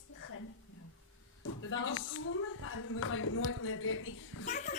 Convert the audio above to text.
Begin nou. Welkom. En moet my nooit onderbreek nie.